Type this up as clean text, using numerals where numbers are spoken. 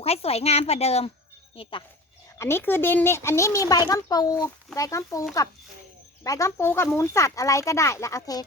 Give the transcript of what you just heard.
ให้สวยงามกว่าเดิมนี่จ้ะ อันนี้คือดินนี่อันนี้มีใบก้ามปู ใบก้ามปูกับมูลสัตว์อะไรก็ได้แล้วเอาเท